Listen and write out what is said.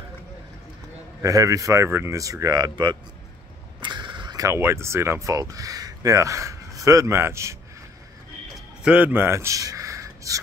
A heavy favorite in this regard, but I can't wait to see it unfold. Now, third match.